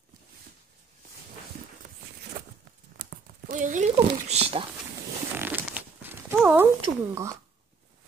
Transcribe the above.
여기 읽어봅시다. 어느 쪽인가?